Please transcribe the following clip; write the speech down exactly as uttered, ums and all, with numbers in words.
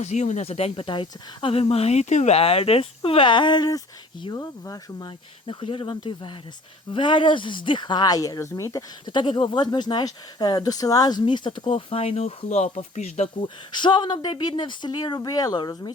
Разів мене за день питаються, а ви маєте верес, верес? Йоб вашу мать, на холєру вам той верес. Верес здихає, розумієте? То так як возьмеш, знаєш, е, до села з міста такого файного хлопа в піджаку. Що воно б де бідне в селі робило, розумієте?